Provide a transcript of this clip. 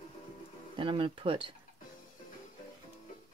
Then I'm going to put